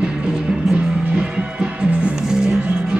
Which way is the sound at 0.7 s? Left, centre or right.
Right.